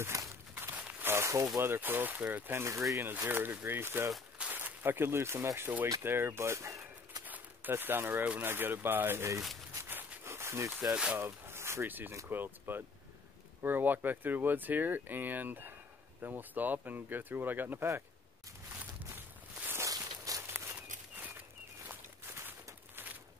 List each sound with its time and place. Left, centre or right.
0.0 s walk: right
0.7 s a sound: centre
1.1 s a sound: right
1.6 s speech: right
2.6 s speech: right
3.3 s speech: right
7.2 s a sound: right
7.7 s speech: right
9.8 s a sound: right
11.1 s speech: right
18.8 s walk: right
19.8 s walk: right
20.4 s walk: right
21.8 s walk: right